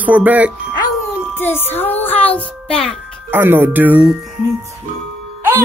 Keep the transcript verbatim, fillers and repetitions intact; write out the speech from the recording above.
Four back? I want this whole house back. I know, dude. Me too.